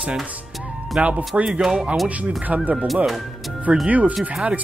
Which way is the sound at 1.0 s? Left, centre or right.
Right.